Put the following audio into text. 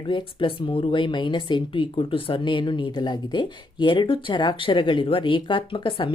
2x plus 3y minus 8 equal to 0ಯನ್ನು ನೀಡಲಾಗಿದೆ. ಎರಡು ಚರಾಕ್ಷರಗಳಿರುವ ರೇಖಾತ್ಮಕ.